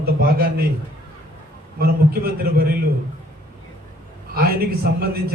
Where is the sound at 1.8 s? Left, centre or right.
Right.